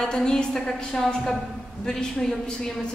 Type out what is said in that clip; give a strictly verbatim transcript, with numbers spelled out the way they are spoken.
To nie jest taka książka, byliśmy i opisujemy, co